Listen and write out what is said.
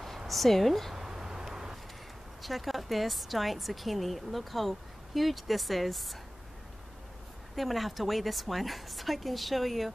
soon. Check out this giant zucchini. Look how huge this is. I think I'm gonna have to weigh this one so I can show you.